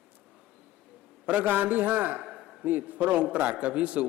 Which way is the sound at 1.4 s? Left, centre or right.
Right.